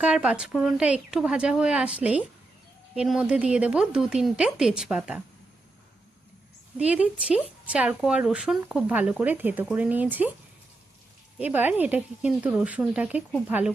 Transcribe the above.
আর পাঁচফোড়নটা একটু ভাজা হয়ে আসলেই এর মধ্যে দিয়ে দেব 2-3টে তেজপাতা। দিয়ে দিচ্ছি 4 কোয়া রসুন, খুব ভালো করে থেতো করে নিয়েছি। এবার এটাকে কিন্তু রসুনটাকে খুব ভালো